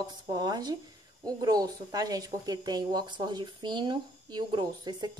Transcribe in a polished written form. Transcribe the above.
Oxford, o grosso, tá, gente? Porque tem o Oxford fino e o grosso, esse aqui.